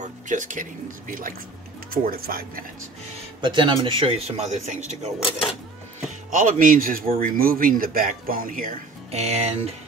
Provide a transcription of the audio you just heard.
Just kidding, it'll be like 4 to 5 minutes. But then I'm going to show you some other things to go with it. All it means is we're removing the backbone here, and